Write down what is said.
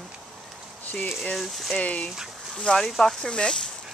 She is a Rottie Boxer mix.